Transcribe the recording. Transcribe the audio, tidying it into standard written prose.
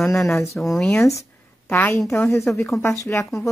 Nas unhas, tá? Então, eu resolvi compartilhar com